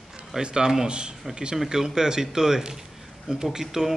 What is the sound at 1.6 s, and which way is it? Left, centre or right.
Speech, centre.